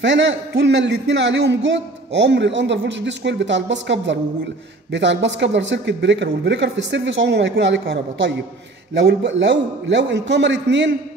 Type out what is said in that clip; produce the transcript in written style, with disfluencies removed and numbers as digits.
فأنا طول ما الاثنين عليهم جهد، عمر ال under voltage death coil بتاع ال bus coupler بتاع ال bus coupler circuit breaker وال breaker في ال service عمره ما يكون عليه كهرباء. طيب لو incomer 2.